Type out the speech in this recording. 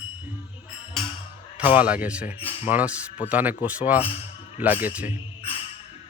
થવા લાગે છે. માણસ પોતાને કોસવા લાગે છે.